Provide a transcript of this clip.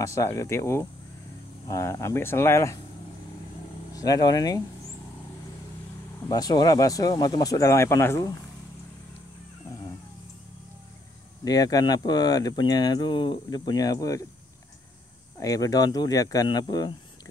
Masak ke TO. Ambil selai lah. Selai daun ini. Basuh lah, basuh, masuk dalam air panas tu. Dia akan apa, dia punya tu, dia punya apa, air daun tu dia akan apa.